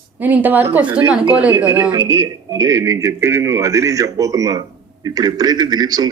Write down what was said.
నేను ఇంతవరకు వస్తుంది అనుకోలేదు కదా. అదే నేను చెప్పేది నువ్వు, అదే నేను చెప్పబోతున్నా. ఇప్పుడు ఎప్పుడైతే దిలీప్.